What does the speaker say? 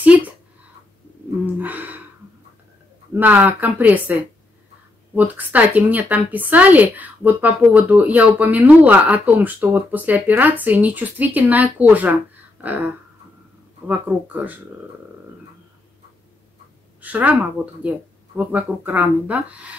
На компрессы. Вот, кстати, мне там писали, вот по поводу, я упомянула о том, что вот после операции нечувствительная кожа вокруг шрама, вот где, вот вокруг раны, да.